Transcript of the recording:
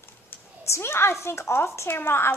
To me, I think off camera I